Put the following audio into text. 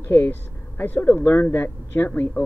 Case, I sort of learned that gently.